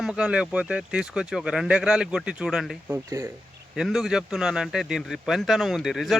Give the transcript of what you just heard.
నమ్మకం లేకపోతే తీసుకొచ్చి ఒక 2 ఎకరాలకి కొట్టి చూడండి. ఓకే. ఎందుకు చెప్తున్నానంటే దీని పనితనం ఉంది, రిజల్ట్.